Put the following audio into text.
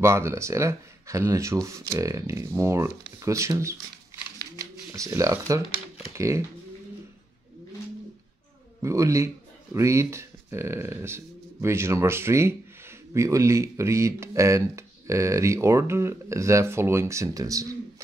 بعض الأسئلة. خلينا نشوف يعني more questions، أسئلة أكتر. Okay، بيقول لي read، page number 3، بيقول لي read and reorder the following sentences.